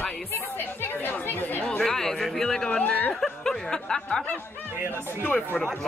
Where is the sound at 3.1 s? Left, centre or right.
Centre.